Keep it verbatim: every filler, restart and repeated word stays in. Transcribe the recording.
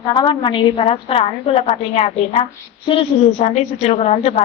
கணவன் மனைவி பரஸ்பர அன்புல பாத்தீங்க அப்படின்னா சிறு சிறு சண்டை சச்சரவுகள் வந்து.